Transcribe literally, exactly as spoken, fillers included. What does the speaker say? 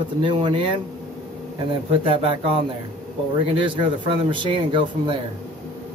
Put the new one in and then put that back on there. What we're gonna do is go to the front of the machine and go from there.